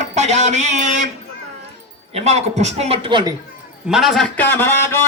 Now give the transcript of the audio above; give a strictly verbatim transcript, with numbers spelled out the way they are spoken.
సమర్పయామి. ఏమ్మా, ఒక పుష్పం పట్టుకోండి. మనసః కామవాగో.